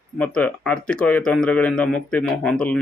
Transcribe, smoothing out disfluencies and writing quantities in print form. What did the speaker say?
ಮತ್ತು ಆರ್ಥಿಕವಾಗಿ ತೊಂದರೆಗಳಿಂದ ಮುಕ್ತಿ ಹೊಂದಲು.